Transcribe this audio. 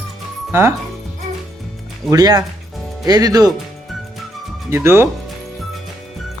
हा गुडिया, ए दिदू, दिदू.